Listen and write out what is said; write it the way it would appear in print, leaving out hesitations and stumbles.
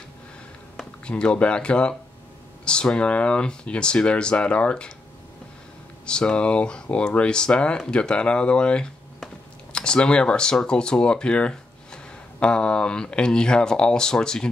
We can go back up, swing around. You can see there's that arc. So we'll erase that, get that out of the way. So then we have our circle tool up here. And you have all sorts. You can